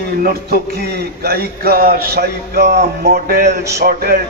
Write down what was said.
নর্তকী, গায়িকা, সায়িকা, মডেল সডেল।